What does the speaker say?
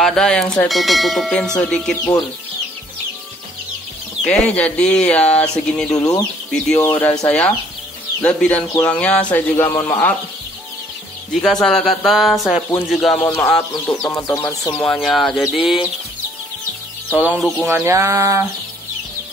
Ada yang saya tutup-tutupin sedikit pun. Oke, jadi ya segini dulu video dari saya. Lebih dan kurangnya saya juga mohon maaf. Jika salah kata, saya pun juga mohon maaf untuk teman-teman semuanya. Jadi tolong dukungannya.